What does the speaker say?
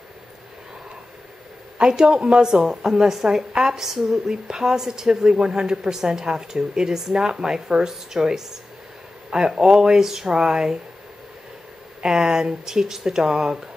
I don't muzzle unless I absolutely, positively 100% have to. It is not my first choice. I always try and teach the dog.